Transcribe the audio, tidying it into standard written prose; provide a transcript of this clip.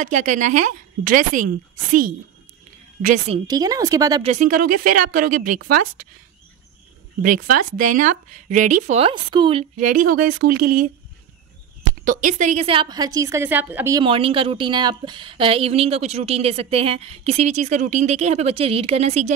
क्या करना है, ड्रेसिंग, सी ड्रेसिंग, ठीक है ना। उसके बाद आप ड्रेसिंग करोगे, फिर आप करोगे ब्रेकफास्ट, then आप ready for school, ready हो गए स्कूल के लिए। तो इस तरीके से आप हर चीज़ का, जैसे आप अभी ये मॉर्निंग का रूटीन है, आप इवनिंग का कुछ रूटीन दे सकते हैं, किसी भी चीज़ का रूटीन देके यहाँ पे बच्चे रीड करना सीख जाएंगे।